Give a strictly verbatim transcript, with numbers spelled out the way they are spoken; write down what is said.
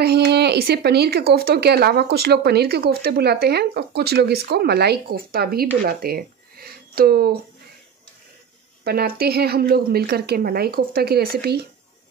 रहे हैं इसे पनीर के कोफ्तों के अलावा कुछ लोग पनीर के कोफ्ते बुलाते हैं और कुछ लोग इसको मलाई कोफ्ता भी बुलाते हैं। तो बनाते हैं हम लोग मिलकर के मलाई कोफ्ता की रेसिपी।